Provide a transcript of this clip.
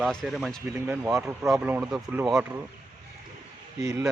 Glass area, మంచి building line, water problem ఉండదు, full water. ఈ ఇల్లు.